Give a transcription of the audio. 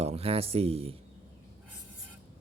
254